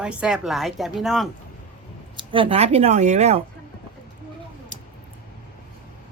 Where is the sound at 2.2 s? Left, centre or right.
Centre.